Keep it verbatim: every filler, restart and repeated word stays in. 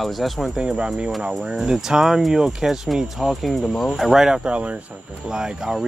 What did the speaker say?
That's one thing about me when I learn. The time you'll catch me talking the most, right after I learn something. Like I'll